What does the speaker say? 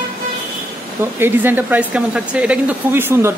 তো এই ডিজাইনটা প্রাইস কেমন থাকছে? এটা কিন্তু খুবই সুন্দর।